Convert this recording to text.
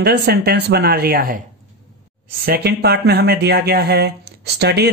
Sentence बना लिया है। सेकंड पार्ट में हमें दिया गया है स्टडी।